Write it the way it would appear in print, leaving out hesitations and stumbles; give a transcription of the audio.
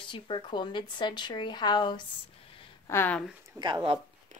Super cool mid-century house. We got a little